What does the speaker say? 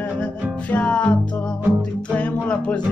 Fiato, ti tremo la poesia.